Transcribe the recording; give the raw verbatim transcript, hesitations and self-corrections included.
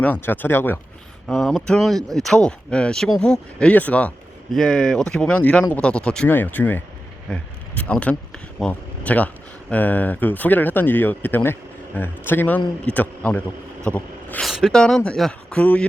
제가 처리하고요. 어, 아무튼 차후 예, 시공 후 에이에스가 이게 어떻게 보면 일하는 것보다도 더 중요해요. 중요해. 예, 아무튼 뭐 제가 에, 그 소개를 했던 일이었기 때문에 예, 책임은 있죠. 아무래도 저도 일단은 예, 그 일.